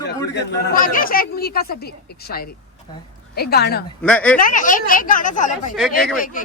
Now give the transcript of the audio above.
भाग्येश, एक मिहिकासाठी एक शायरी, एक गाणं. नाही, नाही, एक गाणं झालं पाहिजे. एक.